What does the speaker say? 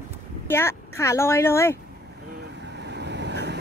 เนี้ยขาลอยเลย